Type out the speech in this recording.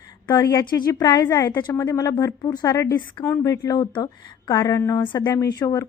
तर याची जी प्राईज आहे त्याच्यामध्ये मला भरपूर सारं डिस्काउंट भेटलं होतं, कारण सध्या मीशोवर.